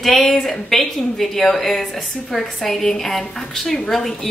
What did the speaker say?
Today's baking video is a super exciting and actually really